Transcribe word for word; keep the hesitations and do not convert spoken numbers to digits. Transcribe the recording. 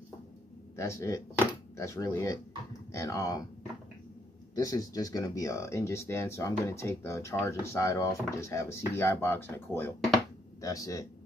That's it. That's really it. And um, this is just gonna be a engine stand, so I'm gonna take the charging side off and just have a C D I box and a coil. That's it.